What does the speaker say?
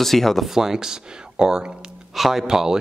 See how the flanks are high polished.